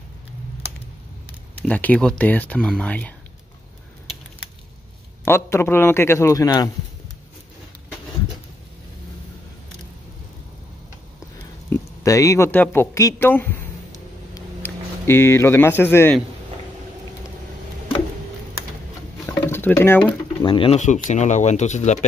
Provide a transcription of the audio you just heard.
De aquí gotea esta mamaya. Otro problema que hay que solucionar. De ahí gotea poquito. Y lo demás es de... ¿Esto todavía tiene agua? Bueno, ya no succionó el agua, entonces la